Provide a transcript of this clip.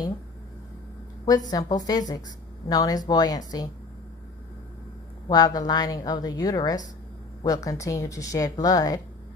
With simple physics, known as buoyancy. While the lining of the uterus will continue to shed blood,